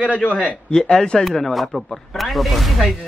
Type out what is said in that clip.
वगैरह जो है ये एल साइज रहने वाला है प्रॉपर। ब्रांडिंग की साइज।